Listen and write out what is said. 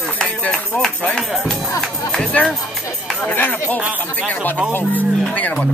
St. Ted Spokes, right? Is there? Or then the Popes. I'm thinking about the Popes. I'm thinking about the